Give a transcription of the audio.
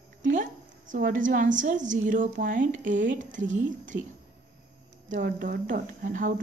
Clear? So what is your answer? 0.833 dot dot dot. And how to